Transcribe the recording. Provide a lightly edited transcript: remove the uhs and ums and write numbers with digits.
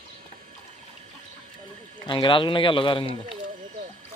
আঙ্গের আসবো না গেল গাড়ি।